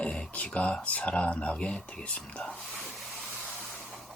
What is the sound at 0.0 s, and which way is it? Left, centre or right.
Speech, left.